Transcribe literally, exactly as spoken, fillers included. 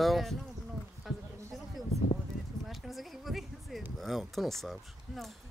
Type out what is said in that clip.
Não, não faz a pergunta, eu não filmo, se eu vou filmar, acho que não sei o que é que vou dizer. Não, tu não sabes. Não.